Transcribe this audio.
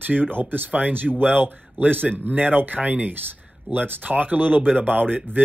Hope this finds you well. Listen, nattokinase. Let's talk a little bit about it.